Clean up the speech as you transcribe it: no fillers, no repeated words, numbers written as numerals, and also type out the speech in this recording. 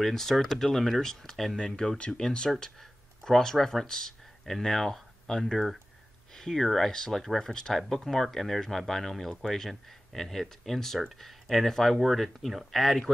Insert the delimiters and then go to Insert, Cross-Reference, and now under here I select reference type bookmark, and there's my binomial equation, and hit insert. And if I were to, add equation